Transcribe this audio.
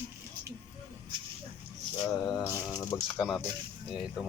Sa nabagsakan natin. Eh, ito.